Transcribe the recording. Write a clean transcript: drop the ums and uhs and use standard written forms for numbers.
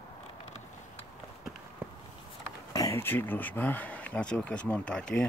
Aici e drujba, dați-vă că-s montate.